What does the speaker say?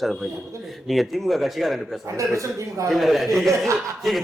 அதை பண்ணிக்கோங்க. நீங்க திமுக கட்சிக்காரன் பேசுறாங்க. 100% திமுக. இல்ல, இல்ல, நீங்க.